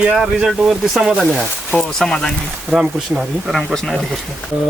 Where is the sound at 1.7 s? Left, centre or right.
Centre.